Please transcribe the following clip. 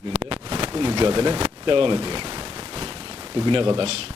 Bu mücadele devam ediyor. Bugüne kadar.